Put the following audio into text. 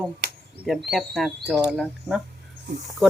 เตรียมแคปหน้าจอแล้วเนาะ กด